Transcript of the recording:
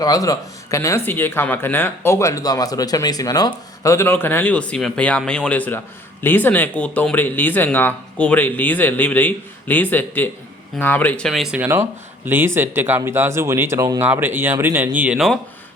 ဘာလို့ဆိုတော့ဂဏန်းစီတဲ့အခါမှာဂဏန်းအောက်ကလွတ်သွားမှာဆိုတော့ချက်မိတ်စီမှာနော်။ဒါဆိုကျွန်တော်တို့ဂဏန်းလေးကိုစီမယ်ဘယ်ဟာ main အောလဲဆိုတာ49 3ပရိ45 9ပရိ44ပရိ41 5ပရိချက်မိတ်စီမှာနော်။41ကမိသားစုဝင်နေကျွန်တော်5ပရိအရန်ပရိနဲ့ညှိရနော်။